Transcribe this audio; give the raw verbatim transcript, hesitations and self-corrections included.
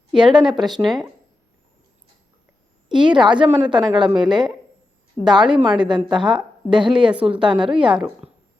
ಎರಡನೇ ಪ್ರಶ್ನೆ, ಈ ರಾಜಮನೆತನಗಳ ಮೇಲೆ ದಾಳಿ ಮಾಡಿದಂತಹ ದೆಹಲಿಯ ಸುಲ್ತಾನರು ಯಾರು?